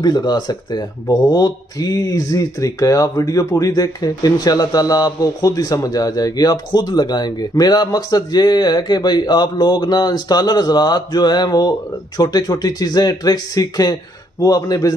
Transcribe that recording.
भी लगा सकते हैं। बहुत ही इजी तरीका है। आप वीडियो पूरी देखें, इंशाअल्लाह ताला आपको खुद ही समझ आ जाएगी, आप खुद लगाएंगे। मेरा मकसद ये है कि भाई आप लोग ना इंस्टॉलर हजरात जो हैं वो छोटे छोटी चीज़ें ट्रिक्स सीखें, वो अपने बिजनेस।